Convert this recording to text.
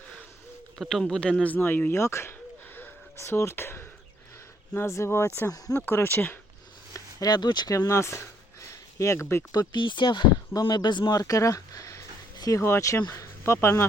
Потім буде, не знаю як сорт називається. Ну, коротше, рядочки в нас як бик попісяв, бо ми без маркера фігачим. Папа наш.